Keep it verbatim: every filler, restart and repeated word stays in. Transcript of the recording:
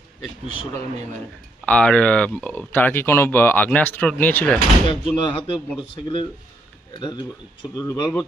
একত্রিশশো টাকা নিয়ে নেয়। আর আহ, তারা কি কোনো আহ, আগ্নেয়াস্ত্র নিয়েছিল? একজনের হাতে মোটরসাইকেলের একটা রিভ- ছোট রিভলভার।